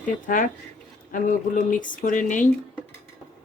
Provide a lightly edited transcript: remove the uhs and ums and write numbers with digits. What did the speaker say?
থাক, আমি ওগুলো মিক্স করে নেই।